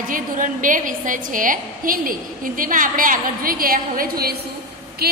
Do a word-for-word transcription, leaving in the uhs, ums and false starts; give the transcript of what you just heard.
આજે ધોરણ બે વિષય છે હિન્દી. હિન્દીમાં આપણે આગળ જોઈ ગયા, હવે જોઈશું કે.